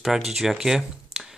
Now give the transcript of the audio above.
Sprawdzić w jakie.